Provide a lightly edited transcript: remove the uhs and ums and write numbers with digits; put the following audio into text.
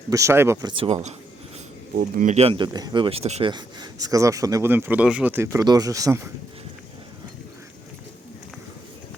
Якби шайба працювала, було б мільйон людей. Вибачте, що я сказав, що не будемо продовжувати, і продовжив сам.